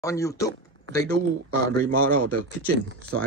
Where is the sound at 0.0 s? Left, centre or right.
Centre.